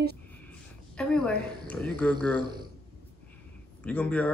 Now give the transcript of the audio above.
Everywhere. Are you good, girl? You gonna be all right?